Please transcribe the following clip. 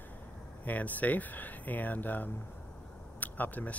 And safe and optimistic.